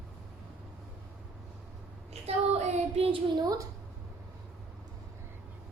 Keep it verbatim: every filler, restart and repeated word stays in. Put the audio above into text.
Zostało y, pięć minut.